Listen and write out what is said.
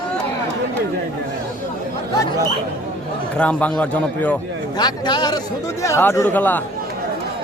গ্রাম বাংলার জনপ্রিয় হাডুডু খেলা।